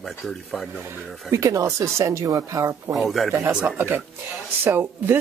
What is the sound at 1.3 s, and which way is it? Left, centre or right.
Speech, right.